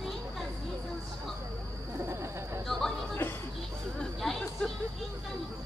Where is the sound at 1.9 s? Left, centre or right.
Right.